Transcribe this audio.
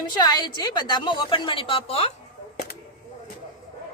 நிமிஷம் ஆயிடுச்சு. இப்போ தம்மை ஓப்பன் பண்ணி பார்ப்போம்.